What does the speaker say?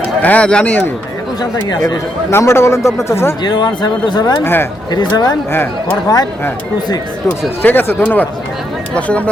হ্যাঁ, জানি আমি। 21 সাল থেকে আছে। 21। নাম্বারটা বলেন তো আপনার চাচা। 01727 37 45 26। 26। ঠিক আছে, ধন্যবাদ। দর্শক, আমরা।